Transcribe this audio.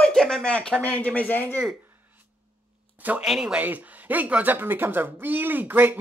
Commander Mazander. So anyways, he grows up and becomes a really great